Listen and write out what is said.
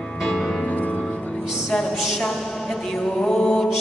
We set up shop at the old